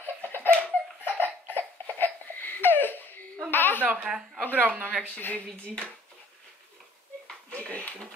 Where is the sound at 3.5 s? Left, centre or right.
Left.